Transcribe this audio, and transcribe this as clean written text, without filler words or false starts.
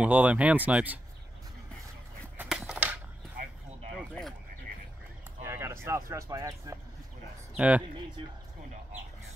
With all them hand snipes. Yeah, I got a stop thrust by accident. Yeah. Didn't mean to.